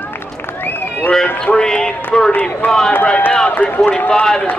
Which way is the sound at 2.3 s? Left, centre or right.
Left.